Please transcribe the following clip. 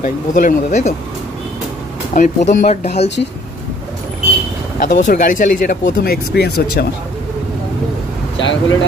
বোতলের মধ্যে, তাই তো? আমি প্রথমবার ঢালছি, এত বছর গাড়ি চালিয়েছি, এটা প্রথম এক্সপিরিয়েন্স হচ্ছে আমার। চাকাগুলো।